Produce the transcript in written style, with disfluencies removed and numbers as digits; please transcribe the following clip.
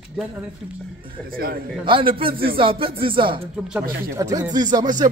Ndiani ane 50? Hayi, nepedzisa, pedzisa. Pedzisa mashe.